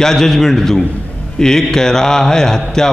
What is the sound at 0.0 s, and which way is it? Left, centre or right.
A man's voice, centre.